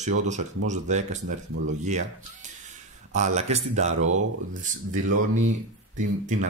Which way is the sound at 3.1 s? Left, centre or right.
Centre.